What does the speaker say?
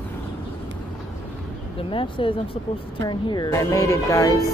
The map says I'm supposed to turn here. I made it, guys.